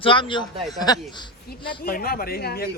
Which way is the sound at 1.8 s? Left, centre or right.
Left.